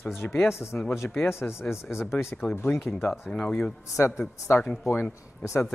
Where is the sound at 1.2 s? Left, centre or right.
Left.